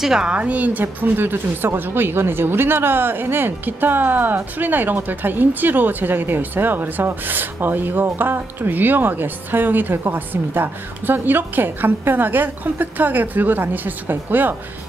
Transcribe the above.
인치가 아닌 제품들도 좀 있어가지고 이거는 이제 우리나라에는 기타 툴이나 이런 것들 다 인치로 제작이 되어 있어요. 그래서 이거가 좀 유용하게 사용이 될 것 같습니다. 우선 이렇게 간편하게 컴팩트하게 들고 다니실 수가 있고요.